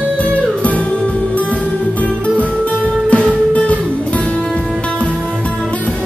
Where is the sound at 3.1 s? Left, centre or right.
Left.